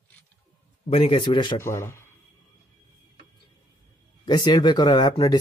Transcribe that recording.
ಬನ್ನಿ guys, video start ಮಾಡೋಣ. Guys, ಹೇಳ್ಬೇಕಾದ್ರೆ ಆ್ಯಪ್ನ.